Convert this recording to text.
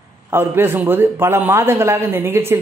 அவர் பேசும்போது, பல மாதங்களாக இந்த நிகழ்ச்சியில்